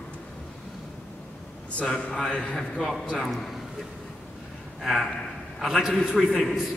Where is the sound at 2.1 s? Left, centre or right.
Centre.